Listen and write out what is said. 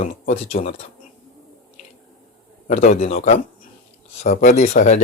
വധിച്ചു എന്നർത്ഥം. അടുത്ത പദ്യം നോക്കാം. സപതി.